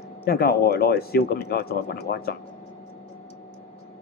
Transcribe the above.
一陣間我係攞嚟燒，咁而家我再混和一陣。